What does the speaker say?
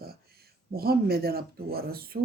Muhammeden abduhu ve.